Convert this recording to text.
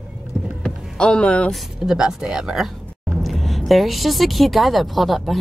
Almost the best day ever. There's just a cute guy that pulled up behind.